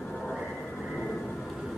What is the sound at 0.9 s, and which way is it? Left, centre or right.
Train, centre.